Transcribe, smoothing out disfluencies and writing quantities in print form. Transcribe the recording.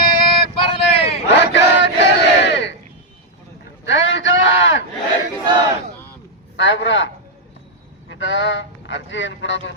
ಬರಲಿ. ಜೈ ಜವಾನ್. ಸಾಹೇಬ್ರ, ಇದ ಅರ್ಜಿ ಏನ್ ಕೊಡೋದು?